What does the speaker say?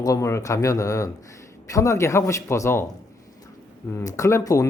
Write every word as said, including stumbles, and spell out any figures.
점검을 가면은 편하게 하고 싶어서 음, 클램프.